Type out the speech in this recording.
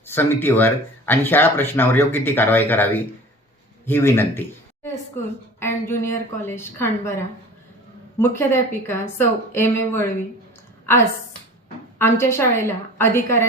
समितीवर आणि शाळा प्रश्नावर योग्य ती कारवाई करावी ही विनंती. School and junior college, Khandbara, मुख्याध्यापिका सौ M. ए. वळवी. आज आमच्या शाळेला अधिकाऱ्या.